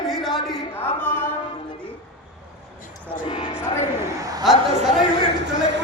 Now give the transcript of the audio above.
நீராடி அந்த சரயு என்று சொல்லக்கூடிய.